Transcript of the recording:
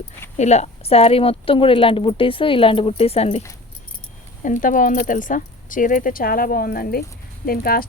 ఇలా శారీ మొత్తం కూడా ఇలాంటి బుట్టీస్, ఇలాంటి బుట్టీస్ అండి. ఎంత బాగుందో తెలుసా? చీర అయితే చాలా బాగుందండి. దీని కాస్ట్.